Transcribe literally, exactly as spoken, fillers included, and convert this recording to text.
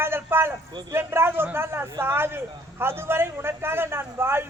காதல் பாலம். என்றாவது ஒரு நாள் நான் சாவி, அதுவரை உனக்காக நான் வாழ்.